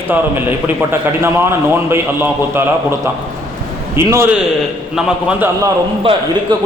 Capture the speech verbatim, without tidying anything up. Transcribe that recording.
இஃப்தாரும் இல்லை. இப்படிப்பட்ட கடினமான நோன்பை அல்லாஹு தாலா கொடுத்தான். இன்னொரு நமக்கு வந்து அல்லாஹ் ரொம்ப இருக்கக்கூடிய.